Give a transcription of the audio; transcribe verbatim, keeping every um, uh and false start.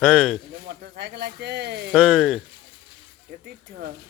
হ্যাঁ। Motor cycle আছে। হ্যাঁ। তীর্থ।